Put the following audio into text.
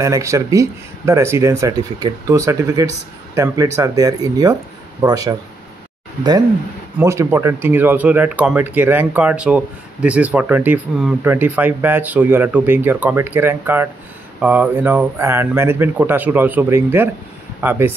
Annexure B, the residence certificate. Those certificates templates are there in your brochure. Then most important thing is also that COMEDK rank card. So this is for 25 batch, so you have to bring your COMEDK rank card, and management quota should also bring their basic.